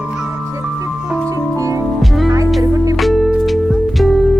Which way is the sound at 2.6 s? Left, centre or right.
Right.